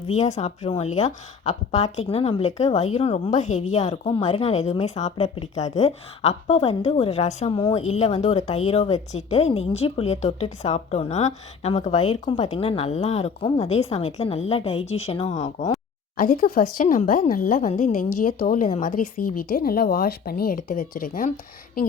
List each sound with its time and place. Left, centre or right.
0.1 s a woman's voice: left